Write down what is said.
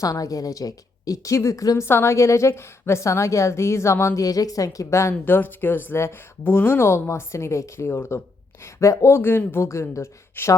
Sana gelecek. İki büklüm sana gelecek ve sana geldiği zaman diyeceksin ki ben dört gözle bunun olmasını bekliyordum. Ve o gün bugündür.